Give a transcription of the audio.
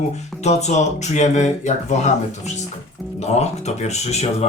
To, co czujemy, jak wąchamy to wszystko. No, kto pierwszy się odważy?